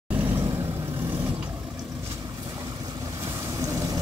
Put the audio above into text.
(no speech)